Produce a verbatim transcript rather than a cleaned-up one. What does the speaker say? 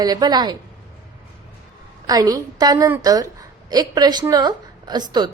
Available आहे. आणि त्यानंतर एक प्रश्न असतो.